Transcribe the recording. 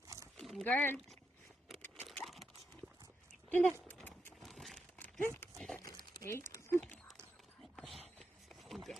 Girl. Tilda. Hey. Okay.